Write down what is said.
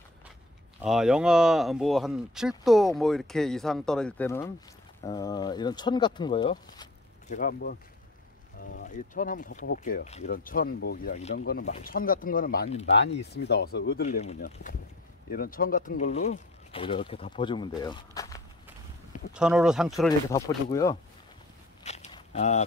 영하 뭐 한 7도 뭐 이렇게 이상 떨어질 때는 이런 천 같은 거요. 제가 한번 이 천 한번 덮어 볼게요. 이런 천 뭐 그냥 이런 거는 천 같은 거는 많이 많이 있습니다. 어서 얻으려면요. 이런 천 같은 걸로 이렇게 덮어주면 돼요. 천으로 상추를 이렇게 덮어주고요.